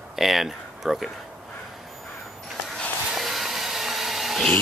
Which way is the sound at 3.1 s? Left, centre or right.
Centre.